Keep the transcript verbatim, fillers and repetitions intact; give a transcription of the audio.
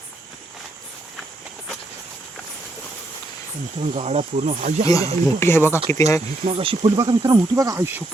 मित्रांनो, गाडा पूर्ण. हे मोठी आहे बघा, किती आहे. मग अशी पडली बघा मित्रांनो, मोठी बघा. आयुष्य.